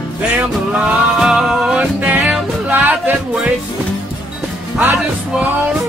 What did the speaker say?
Damn the law and damn the light that wakes me. I just wanna